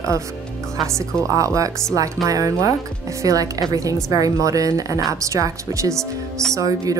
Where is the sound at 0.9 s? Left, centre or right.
Right.